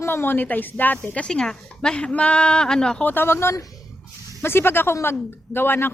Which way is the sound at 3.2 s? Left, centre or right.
Left.